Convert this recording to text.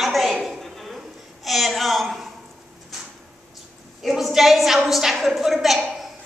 My baby. And it was days I wished I could put her back.